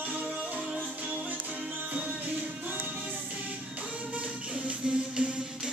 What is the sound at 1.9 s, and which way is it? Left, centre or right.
Music, right.